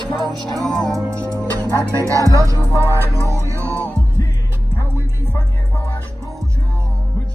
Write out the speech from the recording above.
Close you. I think I loved you before I knew you. Yeah. Now we be fucking before I screwed you.